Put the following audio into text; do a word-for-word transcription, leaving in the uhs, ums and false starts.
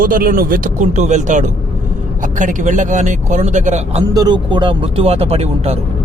సోదరులను వెతుక్కుంటూ వెళ్తాడు. అక్కడికి వెళ్ళగానే కొలను దగ్గర అందరూ కూడా మృత్యువాత పడి ఉంటారు.